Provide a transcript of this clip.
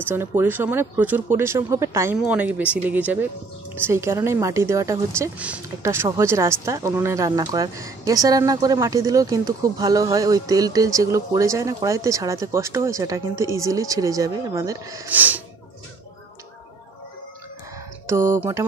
মানে পরিশ্রম মানে প্রচুর পরিশ্রম হবে, টাইমও অনেক বেশি লেগে যাবে। সেই কারণেই মাটি দেওয়াটা হচ্ছে একটা সহজ রাস্তা উনুনে রান্না করার। গ্যাসে রান্না করে মাটি দিলেও কিন্তু খুব ভালো হয়, ওই তেল টেল যেগুলো পড়ে যায় না কড়াইতে, ছাড়াতে কষ্ট হয়, সেটা কিন্তু ইজিলি ছিঁড়ে যাবে আমাদের। তো মোটামুটি।